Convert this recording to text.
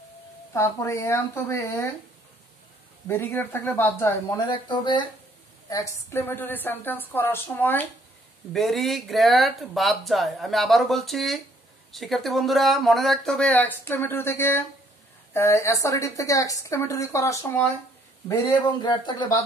তারপরে এ আনতে হবে, a very great থাকলে বাদ যায়। মনে রাখতে হবে, এক্সক্লেমেটরি সেন্টেন্স করার সময় ভেরি গ্রেট বাদ যায়। আমি আবারও বলছি শিক্ষার্থী বন্ধুরা, মনে রাখতে হবে, এক্সক্লেমেটরি থেকে, অ্যাসারেটিভ থেকে এক্সক্লেমেটরি করার সময় ভেরি এবং গ্রেট থাকলে বাদ।